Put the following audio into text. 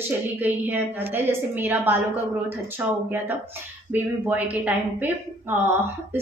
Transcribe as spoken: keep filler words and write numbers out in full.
चली गई है। जाता है जैसे मेरा बालों का ग्रोथ अच्छा हो गया था बेबी बॉय के टाइम पे। आ,